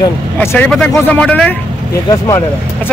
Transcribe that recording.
अच्छा, ये पतंग कौन सा मॉडल है? ये 10 मॉडल है। अच्छा।